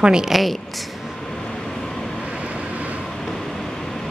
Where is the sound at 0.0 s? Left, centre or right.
Centre.